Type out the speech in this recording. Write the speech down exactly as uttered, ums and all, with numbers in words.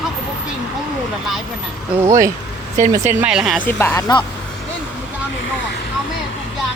เขาก็บ่กินของหมู่ละหลายเพิ่นน่ะ โอ้ย เส้นมันเส้นไม้ละห้าสิบบาทเนาะ เล่นมันจะเอาหน่อยๆเอาแม่ทุกอย่าง